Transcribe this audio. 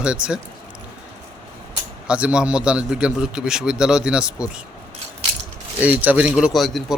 হয়েছে। হাজী মোহাম্মদ দানেশ বিজ্ঞান প্রযুক্তি বিশ্ববিদ্যালয়, দিনাজপুর। এই চাবিরিংগুলো কয়েকদিন পর।